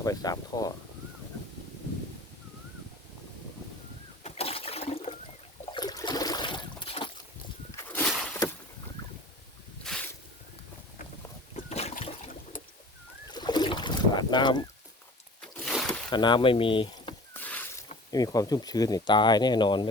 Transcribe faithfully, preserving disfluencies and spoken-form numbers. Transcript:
ไปสามท่อ ขาดน้ำ ถ้าน้ำไม่มี ไม่มีความชุ่มชื้นนี่ตายแน่นอน